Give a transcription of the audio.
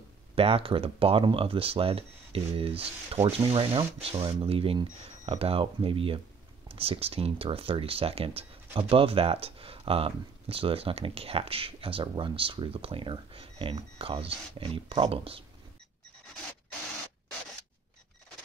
Back or the bottom of the sled is towards me right now, so I'm leaving about maybe a 16th or a 32nd above that, so that it's not going to catch as it runs through the planer and cause any problems.